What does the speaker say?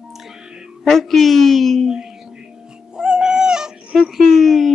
Hekkie. Hekkie.